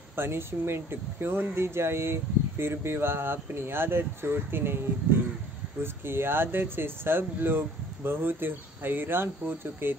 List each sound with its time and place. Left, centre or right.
0.1 s speech: right
5.8 s speech: right